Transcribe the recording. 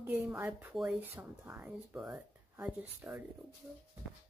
Game I play sometimes, but I just started a world.